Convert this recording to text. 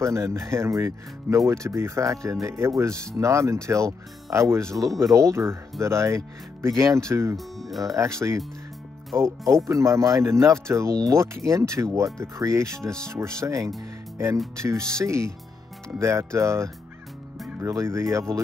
And we know it to be fact. And it was not until I was a little bit older that I began to actually open my mind enough to look into what the creationists were saying and to see that really the